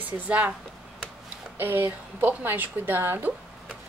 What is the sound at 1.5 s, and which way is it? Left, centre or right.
A woman's voice, right.